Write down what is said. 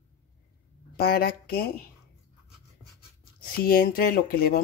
Para que si entre lo que le vamos.